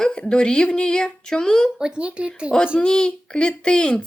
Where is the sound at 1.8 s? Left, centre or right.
Right.